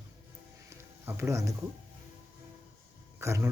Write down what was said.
అప్పుడు అందుకు కర్ణుడు.